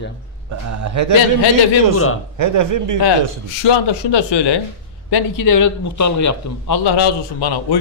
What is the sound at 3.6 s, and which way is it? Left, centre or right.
A man's voice, left.